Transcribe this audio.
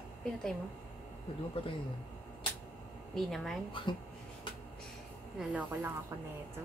Pinatay mo? Pwede mo patayin yan. Di naman. Naloko lang ako nito.